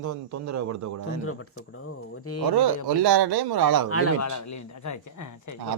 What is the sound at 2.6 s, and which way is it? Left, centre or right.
Speech, right.